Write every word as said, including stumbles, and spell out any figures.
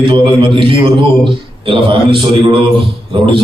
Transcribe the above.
ಇವತ್ತು ಇಲ್ಲಿವರೆಗೂ ಎಲ್ಲ ಫ್ಯಾಮಿಲಿ ಸ್ಟೋರಿಗಳು, ರೌಡಿ.